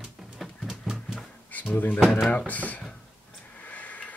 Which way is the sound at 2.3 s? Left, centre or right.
Left.